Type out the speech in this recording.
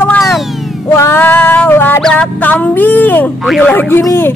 Wow, ada kambing. Ini lagi nih.